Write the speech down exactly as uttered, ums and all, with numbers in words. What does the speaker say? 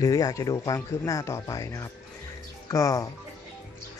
รืออยากจะดูความคืบหน้าต่อไปนะครับ ก็